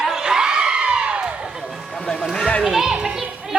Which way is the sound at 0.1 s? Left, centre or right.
Centre.